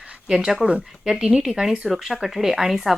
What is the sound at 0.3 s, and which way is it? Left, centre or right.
A woman's voice, centre.